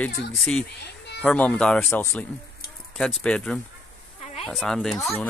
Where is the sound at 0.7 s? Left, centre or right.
Left.